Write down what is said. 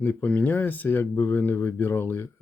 Не поміняється, як би ви не вибирали.